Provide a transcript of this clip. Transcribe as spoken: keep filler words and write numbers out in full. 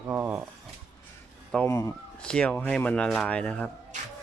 ก็ ต้มเคี่ยวให้มันละลายนะครับ